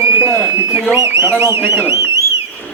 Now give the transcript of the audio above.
உங்ககிட்ட பிச்சையோ கடனோ கேட்கல.